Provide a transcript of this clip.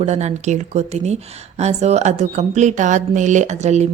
ಕೂಡ ನಾನು ಕೇಳ್ಕೊತೀನಿ. ಸೊ ಅದು ಕಂಪ್ಲೀಟ್ ಆದಮೇಲೆ ಅದರಲ್ಲಿ.